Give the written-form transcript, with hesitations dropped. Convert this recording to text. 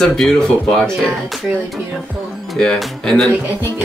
It's a beautiful box. Yeah, it's really beautiful. Yeah, and then like, I think.